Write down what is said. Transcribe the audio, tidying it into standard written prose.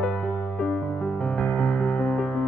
(no speech)